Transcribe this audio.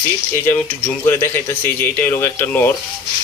এই যে আমি একটু জুম করে দেখাইতেছি, এই যে এটা হলো একটা নর।